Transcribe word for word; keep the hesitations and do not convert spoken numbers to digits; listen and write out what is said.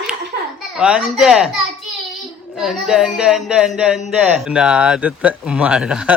എന്റെ എന്റെ എന്റെ എന്റെ എന്റെ എന്റെ എന്റെ ആദ്യത്തെ മഴ.